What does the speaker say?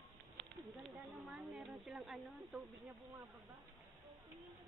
Ang ganda naman, meron silang ano, tubig na bumababa.